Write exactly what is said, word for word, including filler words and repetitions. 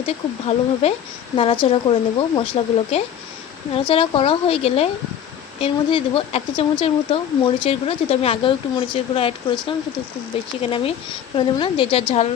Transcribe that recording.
খুব ভালোভাবে নাড়াচাড়া করে নেব মশলাগুলোকে। নাড়াচাড়া করা হয়ে গেলে এর মধ্যে দেবো এক চামচের মতো মরিচের গুঁড়ো, যেহেতু আমি আগেও একটু মরিচের গুঁড়ো অ্যাড করেছিলাম, সেহেতু খুব বেশি এখানে আমি করে দেবো না, যে যার ঝাল।